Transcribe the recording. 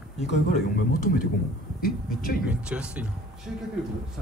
2階から4階まとめて5万。え、めっちゃいいよ。めっちゃ安いな。集客力。